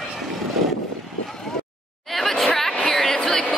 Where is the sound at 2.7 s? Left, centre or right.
Centre.